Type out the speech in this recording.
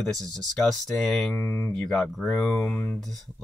This is disgusting. You got groomed.